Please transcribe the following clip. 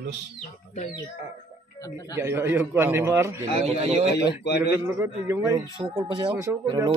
Ayo ayo kuan ni Mar. Ayo ayo ayo. Lukot-lukot gamay. Sukol pa siya. Sukol. Pero.